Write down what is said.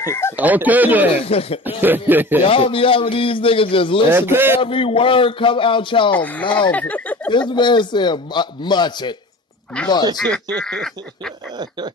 Okay then. Y'all be having these niggas just listen to every word come out y'all mouth. This man said, much it. Much it.